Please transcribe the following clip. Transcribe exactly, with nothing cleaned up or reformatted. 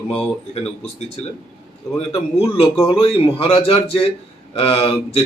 শর্মাও এখানে উপস্থিত ছিলেন এবং একটা মূল লক্ষ্য হলো এই মহারাজার যে আহ, যে।